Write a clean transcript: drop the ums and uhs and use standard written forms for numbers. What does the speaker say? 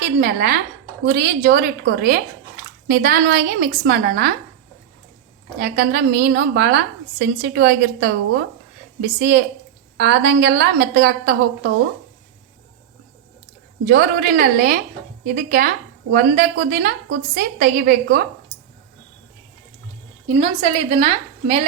ಹಾಕಿದ್ಮೇಲೆ ಉರಿ ಜೋರು ಇಟ್ಕೊರಿ, ನಿಧಾನವಾಗಿ ಮಿಕ್ಸ್ ಮಾಡೋಣ. ಯಾಕಂದ್ರೆ ಮೀನು ಭಾಳ ಸೆನ್ಸಿಟಿವ್ ಆಗಿರ್ತವು, ಬಿಸಿ ಆದಂಗೆಲ್ಲ ಮೆತ್ತಗಾಗ್ತಾ ಹೋಗ್ತಾವು. ಜೋರು ಉರಿನಲ್ಲಿ ಇದಕ್ಕೆ ಒಂದೇ ಕುದಿನ ಕುದಿಸಿ ತೆಗಿಬೇಕು. ಇನ್ನೊಂದ್ಸಲ ಇದನ್ನು ಮೇಲೆ.